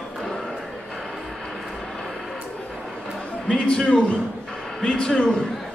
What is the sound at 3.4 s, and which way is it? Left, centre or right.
Speech, left.